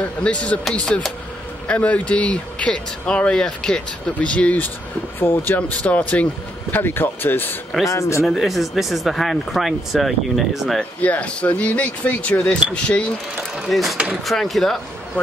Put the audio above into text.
And this is a piece of MOD kit, RAF kit, that was used for jump starting helicopters. And this is the hand cranked unit, isn't it? Yes, and the unique feature of this machine is you crank it up.